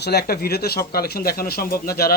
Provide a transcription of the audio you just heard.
আসলে একটা ভিডিওতে সব কালেকশন দেখানো সম্ভব না। যারা